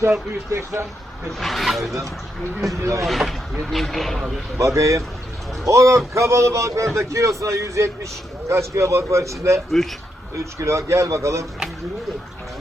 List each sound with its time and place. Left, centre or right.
0.5 s speech: right
1.4 s speech: centre
2.6 s speech: right
3.1 s speech: centre
4.5 s speech: right